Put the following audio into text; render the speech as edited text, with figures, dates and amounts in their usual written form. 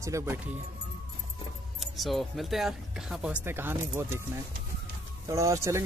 लोग बैठी है। सो मिलते हैं यार, कहाँ पहुँचते हैं कहाँ नहीं वो देखना है, थोड़ा और चलेंगे।